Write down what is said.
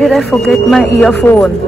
Did I forget my earphone?